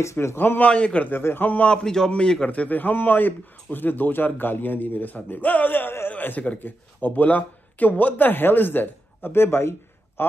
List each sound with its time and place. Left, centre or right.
0.0 s a man's voice: left
0.4 s a man's voice: left
0.7 s a man's voice: left
1.1 s a man's voice: left
1.7 s a man's voice: centre
2.4 s a man's voice: left